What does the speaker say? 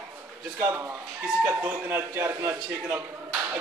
जिसका किसी का 2 कनाल, 4 कनाल, 6 कनाल।